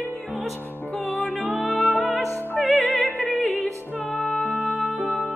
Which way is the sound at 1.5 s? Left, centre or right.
Left.